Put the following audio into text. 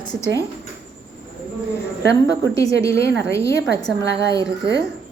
வச்சுட்டேன். ரொம்ப குட்டி செடியிலே நிறைய பச்சை மிளகாய் இருக்குது.